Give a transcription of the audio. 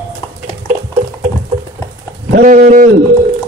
사랑하는